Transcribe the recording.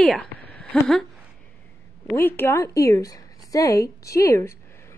Yeah. We got ears. Say cheers.